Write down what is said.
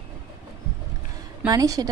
মানে সেটা।